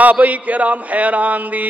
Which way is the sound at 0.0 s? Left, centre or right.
Right.